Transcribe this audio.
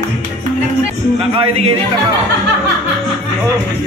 তাকাও এদিকে, এদিকে তাকাও।